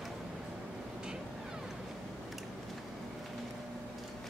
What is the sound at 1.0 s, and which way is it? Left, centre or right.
Vehicle, centre.